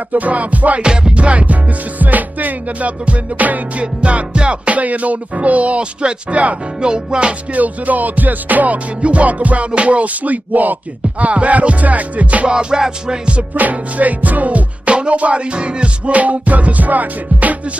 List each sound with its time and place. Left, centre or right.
0.1 s rapping: right
3.8 s rapping: right
6.8 s music: right
7.5 s music: right
9.0 s rapping: right
12.4 s music: centre
13.6 s rapping: right